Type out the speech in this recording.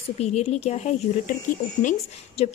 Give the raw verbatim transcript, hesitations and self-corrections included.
Superiorly क्या है, ureter की ओपनिंग्स, जबकि।